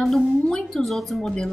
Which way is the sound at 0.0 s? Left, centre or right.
Centre.